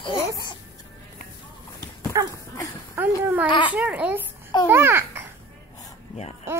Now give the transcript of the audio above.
Under my shirt is back. Yeah.